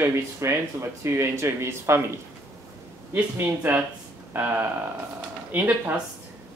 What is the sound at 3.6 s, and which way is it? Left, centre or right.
Speech, centre.